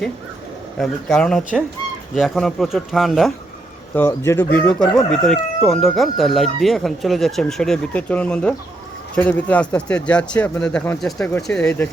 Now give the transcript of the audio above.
কারণ হচ্ছে যে এখনও প্রচুর ঠান্ডা, তো যেটু ভিডিও করব ভিতরে একটু অন্ধকার, তাই লাইট দিয়ে এখন চলে যাচ্ছি আমি শেডের ভিতরে। চলুন বন্ধুরা, শেডের ভিতরে আস্তে আস্তে যাচ্ছি, আপনাদের দেখানোর চেষ্টা করছি। এই।